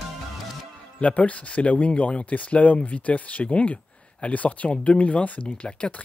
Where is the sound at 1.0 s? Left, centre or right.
Left.